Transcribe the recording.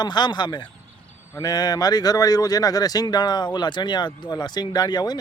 આમ હામ હામે. અને મારી ઘરવાળી રોજ એના ઘરે સિંગદાણા, ઓલા ચણિયા, ઓલા સિંગ દાંડિયા હોય ને.